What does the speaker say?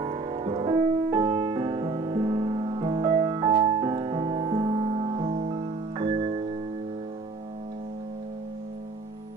(no speech)